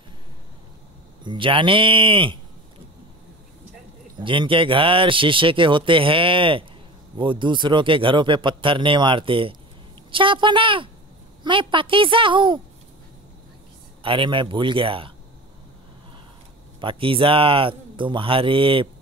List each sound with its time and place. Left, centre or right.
1.2 s speech: centre
4.2 s speech: centre
14.0 s speech: centre
16.8 s speech: right